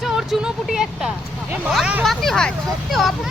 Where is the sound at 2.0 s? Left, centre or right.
Centre.